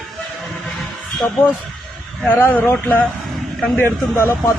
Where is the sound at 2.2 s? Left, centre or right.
Left.